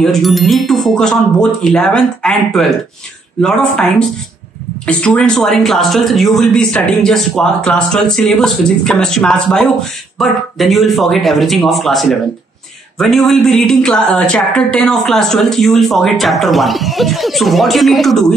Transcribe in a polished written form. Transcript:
Year, you need to focus on both 11th and 12th. A lot of times, students who are in class 12th, you will be studying just class 12 syllabus, physics, chemistry, maths, bio, but then you will forget everything of class 11th. When you will be reading chapter 10 of class 12th, you will forget chapter 1. So what you need to do